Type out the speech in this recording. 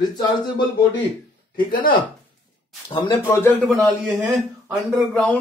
Rechargeable body, ठीक है ना। हमने प्रोजेक्ट बना लिए हैं अंडरग्राउंड।